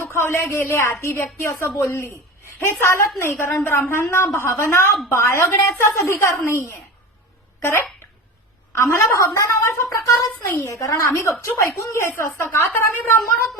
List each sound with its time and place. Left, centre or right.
0.1 s speech: left
10.5 s speech: left
10.8 s a woman's voice: left